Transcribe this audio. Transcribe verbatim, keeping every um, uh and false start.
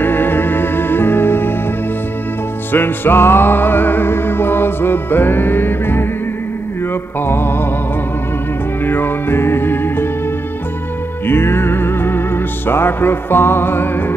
Since I was a baby upon your knee, you sacrificed.